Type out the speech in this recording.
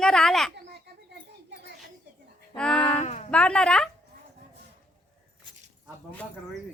ఇంకా రాలే. బాగున్నారా?